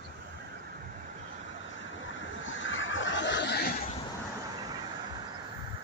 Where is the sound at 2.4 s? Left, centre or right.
Left.